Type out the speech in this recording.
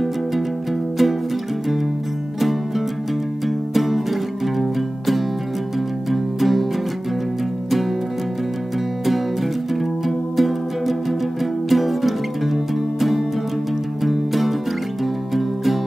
(no speech)